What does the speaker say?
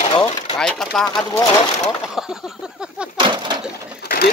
Oh, kahit tapakan mo, oh. Oh. Hindi.